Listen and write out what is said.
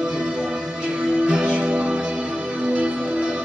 Who won't care that you might.